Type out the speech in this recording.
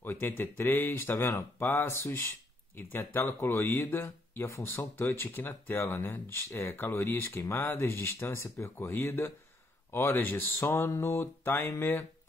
83, tá vendo? Passos. Ele tem a tela colorida e a função touch aqui na tela, né? Calorias queimadas, distância percorrida, horas de sono, timer.